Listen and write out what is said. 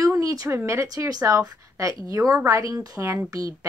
You need to admit it to yourself that your writing can be better.